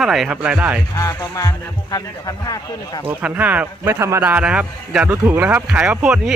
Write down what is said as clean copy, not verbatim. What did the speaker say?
ท่าไหร่ครับรายได้ ประมาณ1,500ขึ้นครับ โอ้1,500ไม่ธรรมดานะครับ อย่าดูถูกนะครับ ขายข้าวโพดนี้